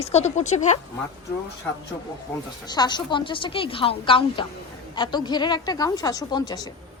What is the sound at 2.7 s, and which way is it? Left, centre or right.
A woman's voice, centre.